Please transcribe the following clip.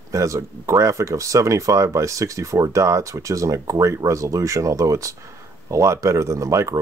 It has a graphic of 75 by 64 dots, which isn't a great resolution, although it's a lot better than the